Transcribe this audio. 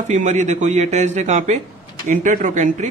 Femur ये देखो ये अटैच्ड है कहाँ पे, इंटरट्रोकेंट्रिक।